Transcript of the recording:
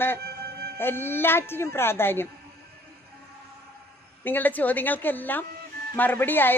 എല്ലാറ്റിനും പ്രാധാന്യം. നിങ്ങളുടെ ചോദ്യങ്ങൾക്കെല്ലാം മറുപടിയായ.